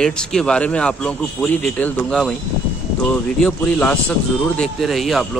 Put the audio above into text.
Rates के बारे में आप लोगों को पूरी डिटेल दूंगा मैं, तो वीडियो पूरी लास्ट तक ज़रूर देखते रहिए आप लोग।